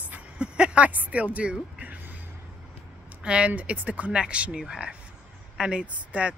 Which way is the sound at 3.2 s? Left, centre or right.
Centre.